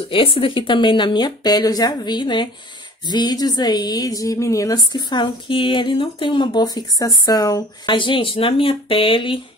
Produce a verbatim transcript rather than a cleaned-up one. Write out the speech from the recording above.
Esse daqui também na minha pele eu já vi, né? Vídeos aí de meninas que falam que ele não tem uma boa fixação. Mas, gente, na minha pele,